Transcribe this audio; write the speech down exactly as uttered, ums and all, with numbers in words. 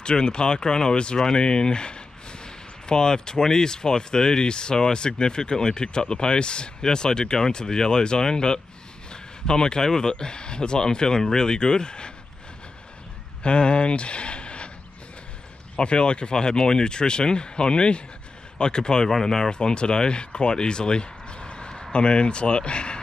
During the park run, I was running five twenties, five thirties, so I significantly picked up the pace. Yes, I did go into the yellow zone, but I'm okay with it. It's like I'm feeling really good. And I feel like if I had more nutrition on me, I could probably run a marathon today quite easily. I mean, it's like